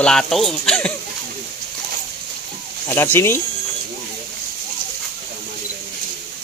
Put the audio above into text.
Lato. Hadap sini.